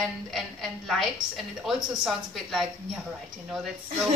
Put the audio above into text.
And light, and it also sounds a bit like, yeah, right, you know, that's so.